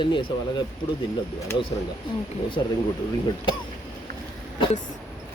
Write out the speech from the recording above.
అన్నీ వేసావు. అలాగా ఎప్పుడూ తినొద్దు అనవసరంగా. ఒకసారి రింగ్ రింగ్.